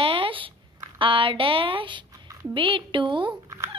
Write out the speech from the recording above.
Dash R dash B2.